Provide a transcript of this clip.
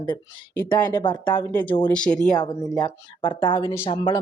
ഇത്താ, എന്റെ ഭർത്താവിന്റെ ജോലി ശരിയാവുന്നില്ല, ഭർത്താവിന് ശമ്പളം.